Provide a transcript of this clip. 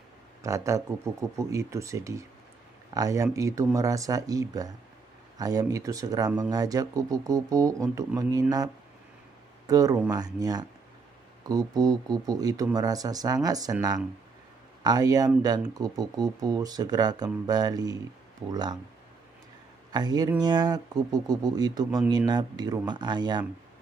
Kata kupu-kupu itu sedih. Ayam itu merasa iba. Ayam itu segera mengajak kupu-kupu untuk menginap ke rumahnya. Kupu-kupu itu merasa sangat senang. Ayam dan kupu-kupu segera kembali pulang. Akhirnya kupu-kupu itu menginap di rumah ayam.